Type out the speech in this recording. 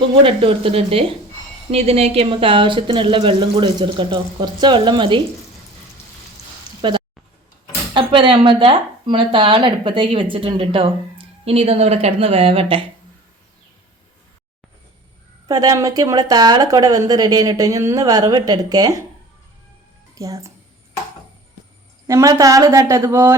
ഉപ്പും കൂടെ ഇട്ട് കൊടുത്തിട്ടുണ്ട്. ഇനി ഇതിനേക്ക് നമുക്ക് ആവശ്യത്തിനുള്ള വെള്ളം കൂടെ ഒഴിച്ച് കൊടുക്കാം കേട്ടോ. കുറച്ച് വെള്ളം മതി. അപ്പോൾ നമ്മളെ താളടുപ്പത്തേക്ക് വെച്ചിട്ടുണ്ട് കേട്ടോ. ഇനി ഇതൊന്നും ഇവിടെ കിടന്ന് വേവട്ടെ. അപ്പോൾ അത് നമുക്ക് നമ്മളെ താളൊക്കെ ഇവിടെ വെന്ത് റെഡി ആയി കേട്ടോ. ഇനി ഒന്ന് വറവിട്ടെടുക്കേ. ഗ്യാസ് നമ്മളെ താൾ ഇതാട്ടോ അതുപോലെ.